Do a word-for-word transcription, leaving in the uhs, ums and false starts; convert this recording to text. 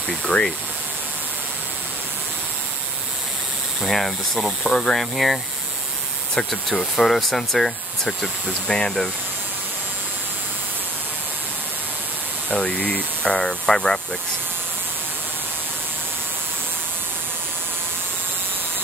Be great. We have this little program here. It's hooked up to a photo sensor. It's hooked up to this band of L E D or fiber optics.